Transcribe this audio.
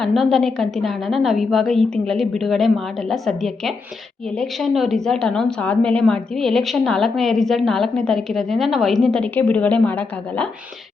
11ನೇ ಕಂತಿನ ಹಣನ ನಾವು ಇವಾಗ ಈ ತಿಂಗಳಲ್ಲಿ ಬಿಡುಗಡೆ ಮಾಡಲ್ಲ ಸದ್ಯಕ್ಕೆ. Election result announce ಆದಮೇಲೆ ಮಾಡ್ತೀವಿ. ಎಲೆಕ್ಷನ್ ನಾಲ್ಕನೇ ರಿಸಲ್ಟ್ 4ನೇ ತಾರೀಕು ಇರೋದ್ರಿಂದ ನಾವು 5ನೇ ತಾರೀಕೆ ಬಿಡುಗಡೆ ಮಾಡೋಕ್ಕಾಗಲ್ಲ.